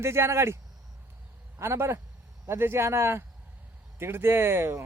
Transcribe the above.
त्याची आणा गाडी आणा बरं, त्याची आणा तिकडे ते.